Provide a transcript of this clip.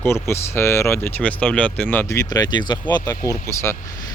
Корпус радять виставляти на 2/3 захвата корпуса.